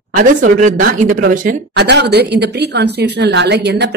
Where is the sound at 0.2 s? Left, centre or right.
Right.